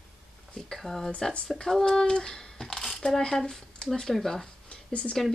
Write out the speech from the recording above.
because that's the color that I have left over. This is going to